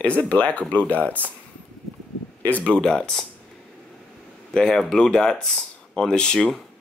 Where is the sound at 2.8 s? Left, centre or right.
Centre.